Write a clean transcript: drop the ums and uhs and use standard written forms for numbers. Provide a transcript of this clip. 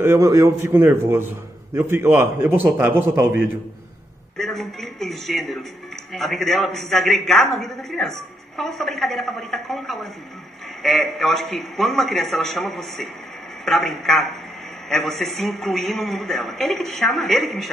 Eu fico nervoso. Eu fico, ó, eu vou soltar o vídeo. Brincadeira não tem que ter gênero. A brincadeira, ela precisa agregar na vida da criança. Qual a sua brincadeira favorita com o Cauãzinho? Eu acho que quando uma criança ela chama você pra brincar, é você se incluir no mundo dela. Ele que te chama? Ele que me chama.